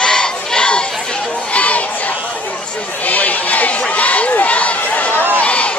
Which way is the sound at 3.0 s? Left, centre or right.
Left.